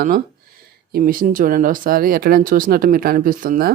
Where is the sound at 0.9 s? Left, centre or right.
Right.